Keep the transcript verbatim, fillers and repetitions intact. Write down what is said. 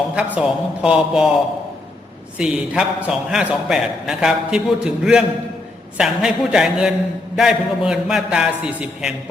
ทับสองทป สี่ทับสองห้าสองแปด นะครับ ที่พูดถึงเรื่องสั่งให้ผู้จ่ายเงินได้พึงประเมินมาตรา สี่สิบ แห่ง